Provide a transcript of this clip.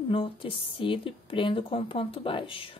No tecido e prendo com um ponto baixo.